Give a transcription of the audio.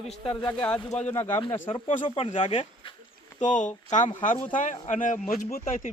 વિસ્તાર જાગે, આજુબાજુના ગામના સરપંચો પણ જાગે તો કામ સારું થાય અને મજબૂતાઈથી.